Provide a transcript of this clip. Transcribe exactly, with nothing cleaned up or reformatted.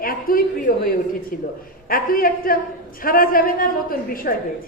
এতই প্রিয় হয়ে উঠেছিল, এতই একটা ছাড়া যাবে না মতন বিষয় হয়েছিল।